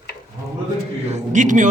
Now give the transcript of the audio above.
Aha burada gidiyor. Gitmiyor.